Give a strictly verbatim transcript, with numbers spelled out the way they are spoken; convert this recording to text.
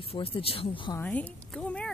fourth of July. Go America!